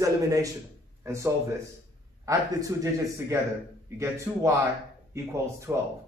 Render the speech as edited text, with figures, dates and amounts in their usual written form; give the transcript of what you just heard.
Elimination and solve this. Add the two digits together, you get 2y equals 12.